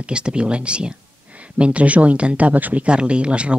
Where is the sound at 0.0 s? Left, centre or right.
Right.